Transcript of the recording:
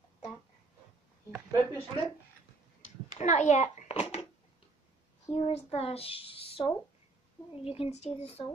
That. Baby sleep? Not yet. Here is the salt. You can see the salt.